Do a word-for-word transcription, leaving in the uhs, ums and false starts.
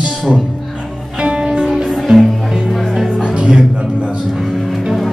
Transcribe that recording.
Solo, aquí en la plaza.